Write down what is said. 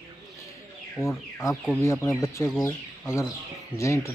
और आपको भी अपने बच्चे को अगर जॉइंट।